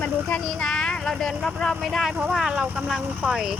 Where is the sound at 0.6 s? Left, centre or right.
Centre.